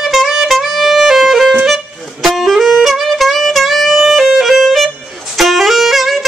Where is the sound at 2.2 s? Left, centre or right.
Centre.